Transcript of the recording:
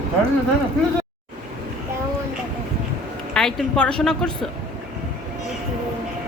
কেমন দেখাচ্ছে? আই, তুমি পড়াশোনা করছো?